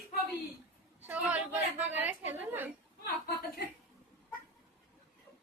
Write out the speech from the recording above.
সব অল্প অল্প করে খেলো না।